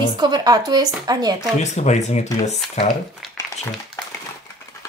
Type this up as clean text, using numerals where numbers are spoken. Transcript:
Discover, a tu jest, a nie, to. Tu jest chyba jedzenie, tu jest skarb. Czy?